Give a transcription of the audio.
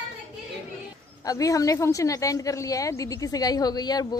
अभी हमने function attend कर लिया है, दीदी की सगाई हो गई है और।